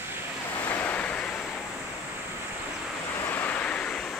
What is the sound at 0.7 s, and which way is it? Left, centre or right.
Waves, left.